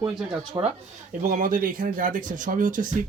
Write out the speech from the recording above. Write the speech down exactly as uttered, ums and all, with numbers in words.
সিকোয়েন্সের কাজ করা এবং আমাদের এখানে যা দেখছেন সবই হচ্ছে।